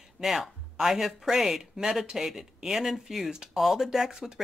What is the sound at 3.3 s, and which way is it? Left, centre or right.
Speech, centre.